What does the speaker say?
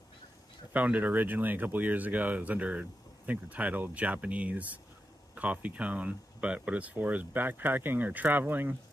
I found it originally a couple years ago. It was under, I think, the title Japanese Coffee Cone, but what it's for is backpacking or traveling.